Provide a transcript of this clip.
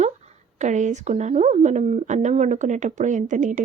కడిగేసుకున్నాను. మనం అన్నం వండుకునేటప్పుడు ఎంత నీట్గా.